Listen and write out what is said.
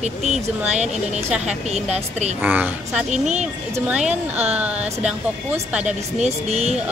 PT Zoomlion Indonesia Heavy Industry. Saat ini Zoomlion sedang fokus pada bisnis di